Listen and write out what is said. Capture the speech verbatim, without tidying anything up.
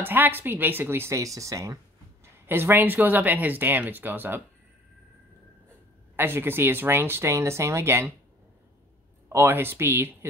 Attack speed basically stays the same. His range goes up and his damage goes up. As you can see, his range staying the same again. Or his speed.